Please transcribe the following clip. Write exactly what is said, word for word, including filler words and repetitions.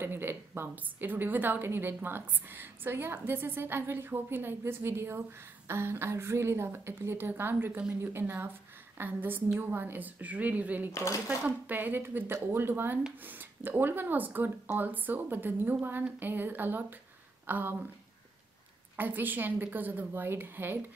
Any red bumps. It would be without any red marks. So yeah, this is it. I really hope you like this video, and I really love epilator. Can't recommend you enough. And this new one is really really good. If I compare it with the old one, the old one was good also, but the new one is a lot um, efficient because of the wide head.